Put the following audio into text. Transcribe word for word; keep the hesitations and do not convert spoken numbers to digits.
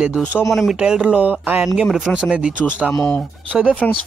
లేదు. సో మనం ఈ ట్రైలర్ లో ఆ end game reference అనేది చూస్తాము. సో ఇదే ఫ్రెండ్స్.